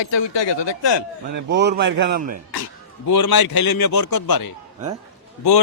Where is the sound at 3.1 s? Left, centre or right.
Left.